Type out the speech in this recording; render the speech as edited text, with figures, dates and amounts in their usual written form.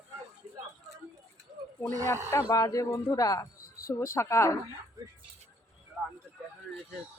7:45 বাজে বন্ধুরা, শুভ সকাল।